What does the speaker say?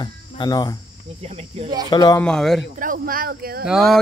Ah, no. Solo vamos a ver. Traumado quedó. No,